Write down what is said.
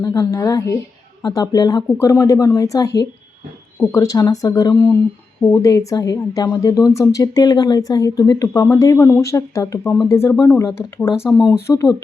घालणार आहे. आता आपल्याला हा कुकरमध्ये बनवायचा आहे. कुकर छान असा गरम होऊ द्यायचा आहे आणि त्यामध्ये 2 चमचे तेल घालायचं आहे. तुम्ही तुपामध्येही बनवू शकता. तुपामध्ये जर बनवला तर थोडासा मऊसूत होतो.